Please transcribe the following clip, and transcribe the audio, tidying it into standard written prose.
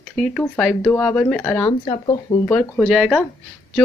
3 to 5 2 our में आराम से आपका होमवर्क हो जाएगा। जो।